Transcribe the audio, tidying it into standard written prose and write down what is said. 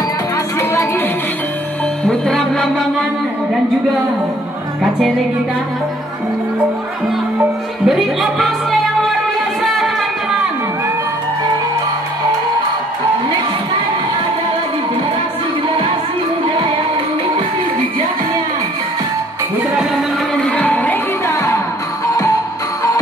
Asik lagi Putra Blambangan dan juga KC Regita. Beri aplausnya yang luar biasa teman-teman. Next time ada lagi generasi-generasi muda yang mengikuti jejaknya Putra Blambangan dan juga Regita.